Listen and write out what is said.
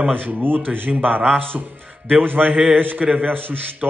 De lutas, de embaraço. Deus vai reescrever a sua história.